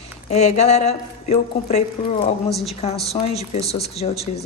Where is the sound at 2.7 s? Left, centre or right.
Centre.